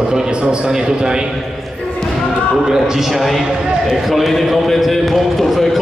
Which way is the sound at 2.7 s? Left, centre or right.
Centre.